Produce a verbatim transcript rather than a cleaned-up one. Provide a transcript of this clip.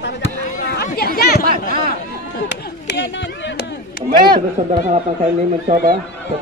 Kembali saudara-saudara halapan kali ini mencoba.